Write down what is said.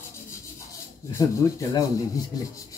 Duj tele undi pijele.